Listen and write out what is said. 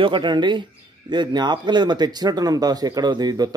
ఇది ఒకటండి, ఇది జ్ఞాపకం లేదు, మరి తెచ్చినట్టున్నాం ఎక్కడో.